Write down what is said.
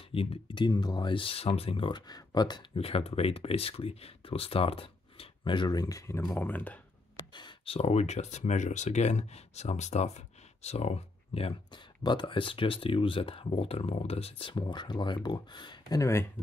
It initializes something, but you have to wait basically to start measuring in a moment. So it just measures again some stuff. So yeah, but I suggest to use that water mode as it's more reliable. Anyway,